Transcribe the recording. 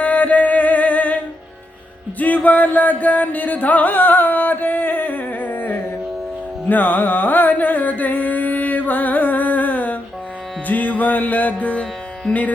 रे जीवलग निर्धारे, ज्ञानदेव जीवलग.